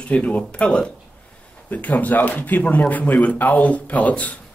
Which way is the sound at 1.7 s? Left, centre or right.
Left.